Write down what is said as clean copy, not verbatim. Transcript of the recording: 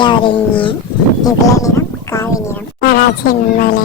வருவீங்க. இன்னைக்குள்ள நிறம் காவி நிறம். ராசி நண்பர்களே.